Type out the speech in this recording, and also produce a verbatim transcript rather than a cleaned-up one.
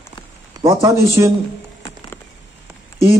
Vatan için.